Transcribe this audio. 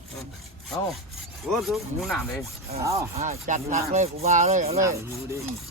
เอา โอ้ หิวน้ำเลย เอา จัดหนักเลย ครูบาเลย เอาเลย